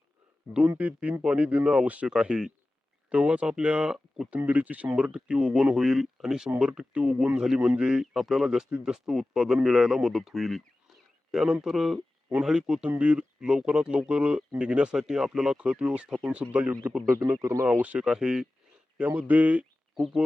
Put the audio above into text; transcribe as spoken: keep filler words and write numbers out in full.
दोन ते तीन पाणी देणं आवश्यक आहे. तेव्हाच आपल्या कोथिंबीरीची शंभर टक्के उगवण होईल आणि शंभर टक्के उगवण झाली म्हणजे आपल्याला जास्तीत जास्त उत्पादन मिळायला मदत होईल. त्यानंतर उन्हाळी कोथिंबीर लवकरात लवकर निघण्यासाठी आपल्याला खत व्यवस्थापनसुद्धा योग्य पद्धतीनं करणं आवश्यक आहे. त्यामध्ये खूप.